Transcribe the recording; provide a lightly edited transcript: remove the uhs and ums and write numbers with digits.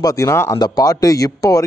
பார்த்தீங்கன்னா அந்த பாட்டு இப்போ வரைக்கும்.